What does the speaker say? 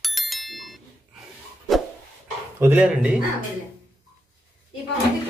వదిలేరండి. వదిలే. ఈ పప్పు.